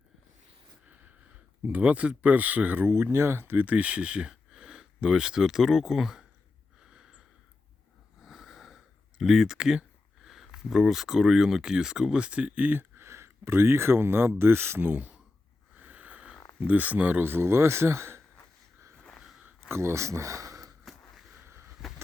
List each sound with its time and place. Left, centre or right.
1.6 s speech: centre
2.9 s speech: right; by 6.2 s centre
6.9 s snort: centre
8.2 s sniff: centre
10.2 s speech: centre; by 15.2 s right
15.8 s a sound: right
16.6 s speech: right
19.5 s a sound: right
21.8 s a sound: centre